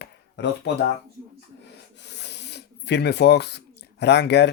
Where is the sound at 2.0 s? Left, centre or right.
Left.